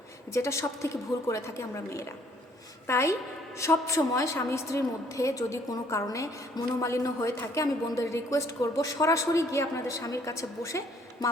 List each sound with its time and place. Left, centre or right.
0.3 s a woman's voice: left